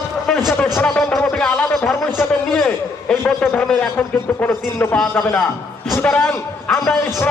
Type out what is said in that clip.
হিসেবে সনাতন ধর্ম থেকে আলাদা ধর্ম হিসেবে নিয়ে এই বৌদ্ধ ধর্মের এখন কিন্তু কোনো চিহ্ন পাওয়া যাবে না। সুতরাং আমরা এই।